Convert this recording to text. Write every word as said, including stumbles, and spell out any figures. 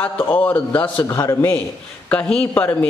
और दस घर में कहीं पर।